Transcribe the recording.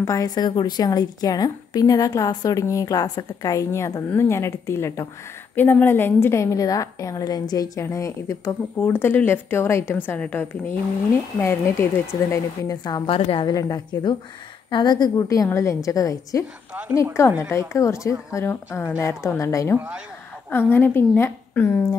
പായസമൊക്കെ കുടിച്ച് ഞങ്ങൾ ഇരിക്കുകയാണ്. പിന്നെ അതാ ക്ലാസ് തുടങ്ങി, ക്ലാസ്സൊക്കെ കഴിഞ്ഞ് അതൊന്നും ഞാൻ എടുത്തില്ല കേട്ടോ. പിന്നെ നമ്മൾ ലഞ്ച് ടൈമിൽ ഇതാ ഞങ്ങൾ ലഞ്ച് കഴിക്കുകയാണ്. ഇതിപ്പം കൂടുതലും left over items ആണ് കേട്ടോ. പിന്നെ ഈ മീൻ മാരിനേറ്റ് ചെയ്ത് വെച്ചതുണ്ടായിരുന്നു, പിന്നെ സാമ്പാർ രാവിലെ ഉണ്ടാക്കിയതും അതൊക്കെ കൂട്ടി ഞങ്ങൾ ലഞ്ചൊക്കെ കഴിച്ച്. പിന്നെ ഇക്ക വന്നിട്ടോ, ഇക്ക കുറച്ച് ഒരു നേരത്തെ വന്നിട്ടുണ്ടായിരുന്നു. അങ്ങനെ പിന്നെ.